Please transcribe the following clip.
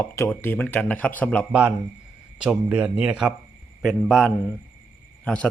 อบโจทย์ดีเหมือนกันนะครับสำหรับบ้าน ชมเดือนนี้นะครับ เป็นบ้าน ส